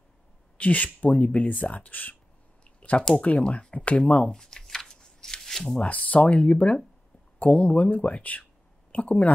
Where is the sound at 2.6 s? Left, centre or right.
Left; by 5.8 s centre.